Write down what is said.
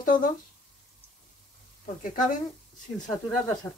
Todos, porque caben sin saturar la sartén.